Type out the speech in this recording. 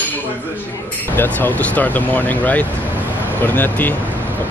That's how to start the morning, right? Cornetti.